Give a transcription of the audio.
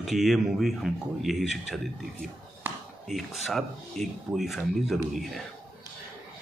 कि ये मूवी हमको यही शिक्षा देती है कि एक साथ एक पूरी फैमिली ज़रूरी है।